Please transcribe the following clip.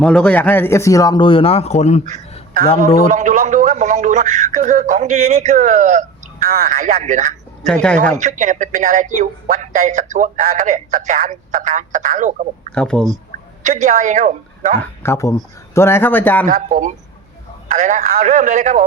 หมอรวยก็อยากให้ FC ลองดูอยู่เนาะคน ลองดู ลองดูลองดูครับผมลองดูเนาะคือของดีนี่คือหายากอยู่นะ ใช่ครับ ชุดเนี่ยเป็นอะไรที่วัดใจสัตว์ทั่วครับเนี่ยสถานโลกครับผม ครับผม ชุดเดียวเองครับผมเนาะ ครับผม ตัวไหนครับอาจารย์ ครับผม อะไรนะเอาเริ่มเลยเลยครับผม